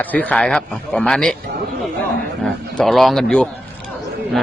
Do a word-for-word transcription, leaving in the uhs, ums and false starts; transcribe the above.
ซื้อขายครับประมาณนี้ อ่าต่อรองกันอยู่